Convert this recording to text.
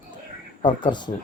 Workers.